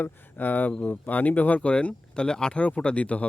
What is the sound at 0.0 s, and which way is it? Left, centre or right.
Speech, left.